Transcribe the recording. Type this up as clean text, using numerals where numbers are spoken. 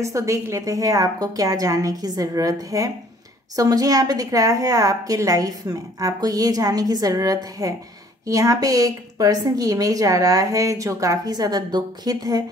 तो देख लेते हैं आपको क्या जानने की ज़रूरत है। सो मुझे यहाँ पे दिख रहा है आपके लाइफ में आपको ये जानने की ज़रूरत है, यहाँ पे एक पर्सन की इमेज आ रहा है जो काफ़ी ज़्यादा दुखित है।